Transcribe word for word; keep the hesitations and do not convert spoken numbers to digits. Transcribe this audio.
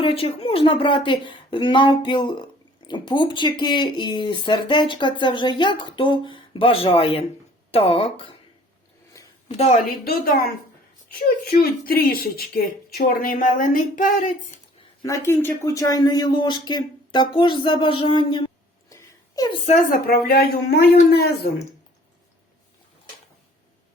Курячих можна брати навпіл пупчики і сердечка, це вже як хто бажає. Так. Далі додам чуть-чуть трішечки чорний мелений перець на кінчику чайної ложки, також за бажанням. І все заправляю майонезом.